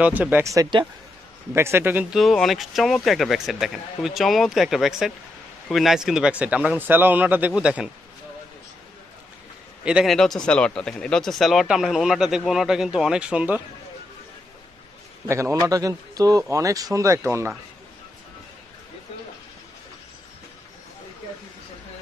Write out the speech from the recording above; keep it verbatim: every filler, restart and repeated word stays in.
হচ্ছে ব্যাক সাইডটা। ব্যাক সাইডটা কিন্তু অনেক চমৎকার একটা ব্যাক সাইড, দেখেন খুবই চমৎকার একটা ব্যাক সাইড, খুবই নাইস কিন্তু ব্যাক সাইড। আমরা এখন সালোয়ার ওনাটা দেখবো, দেখেন এই দেখেন এটা হচ্ছে সালোয়ারটা, দেখেন এটা হচ্ছে সালোয়ারটা। আমরা এখন ওনাটা দেখবো, ওনাটা কিন্তু অনেক সুন্দর, দেখেন ওনাটা কিন্তু অনেক সুন্দর একটা ওনা।